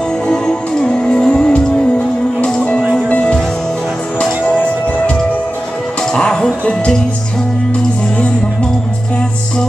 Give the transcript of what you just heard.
I hope the days come easy and the moments pass slow.